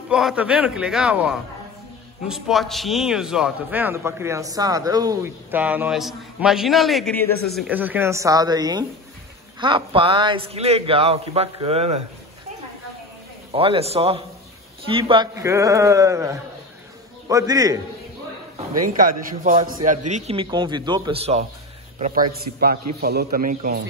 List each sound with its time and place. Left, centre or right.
0.1 s a man's voice: centre
7.5 s a man's voice: centre; by 12.0 s right
13.5 s a man's voice: right
18.9 s a man's voice: right